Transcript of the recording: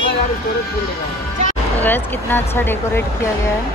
तो गाइस कितना अच्छा डेकोरेट किया गया है।